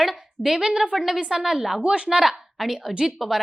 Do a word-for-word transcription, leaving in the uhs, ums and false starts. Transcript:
देवेंद्र फडणवीसांना लागू असणारा आणि अजित पवार.